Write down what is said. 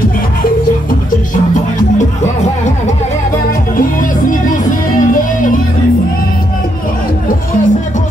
Vai, vai, vai, vai, vai, vai. 1 5 5. 1 5.